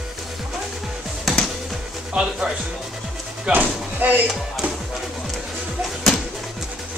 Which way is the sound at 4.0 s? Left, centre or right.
Right.